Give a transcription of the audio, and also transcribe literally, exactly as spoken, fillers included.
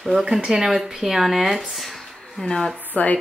Little container with pee on it. I know it's like